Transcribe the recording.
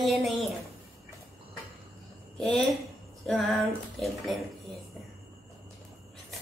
ये नहीं है। Okay, so हम.